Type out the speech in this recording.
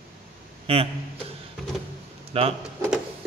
Ha. Đó.